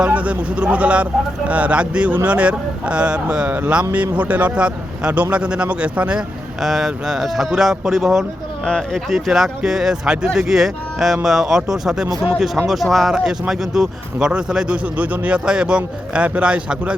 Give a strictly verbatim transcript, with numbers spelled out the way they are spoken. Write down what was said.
গোপালগঞ্জের মুকসুদপুর উপজেলার রাগদি ইউনিয়নের লামমিম হোটেল অর্থাৎ ডোমলাকান্দি নামক স্থানে সাকুরা পরিবহন একটি ট্রাককে সাইড দিতে গিয়ে অটোর সাথে মুখোমুখি সংঘর্ষ হয়। আর এ সময় কিন্তু ঘটনাস্থলে দুইজন নিহত হয় এবং প্রায় সাকুরা।